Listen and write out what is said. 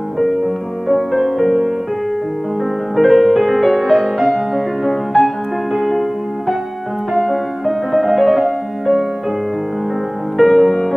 (no speech)